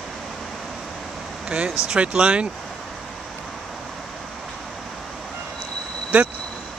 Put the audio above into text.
Okay, straight line. That